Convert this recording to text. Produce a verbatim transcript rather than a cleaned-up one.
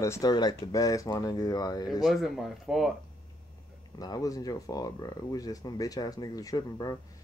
The story like the best, my nigga. Like, it wasn't my fault. Nah, it wasn't your fault, bro. It was just them bitch ass niggas were tripping, bro.